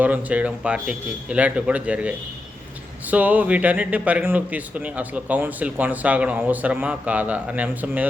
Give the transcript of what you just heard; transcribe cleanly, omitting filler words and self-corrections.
దూరం చేయడం పార్టీకి, ఇలాంటివి కూడా జరిగాయి. సో వీటన్నిటిని పరిగణలోకి తీసుకుని అసలు కౌన్సిల్ కొనసాగడం అవసరమా కాదా అనే అంశం మీద.